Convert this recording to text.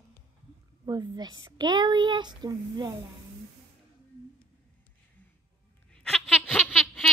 With the scariest villain.